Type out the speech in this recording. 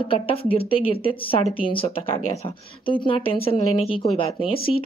Cut off गिरते गिरते 350 तक आ गया था। तो इतना टेंशन लेने की कोई बात नहीं है। सीट।